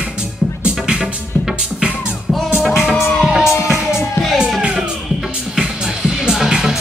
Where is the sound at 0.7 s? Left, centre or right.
Centre.